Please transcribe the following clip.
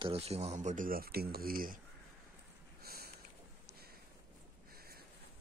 तरह से वहाँ बड ग्राफ्टिंग हुई है।